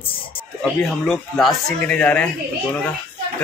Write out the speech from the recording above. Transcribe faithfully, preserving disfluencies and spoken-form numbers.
तो अभी हम लोग लास्ट सीन देने जा रहे हैं दोनों का।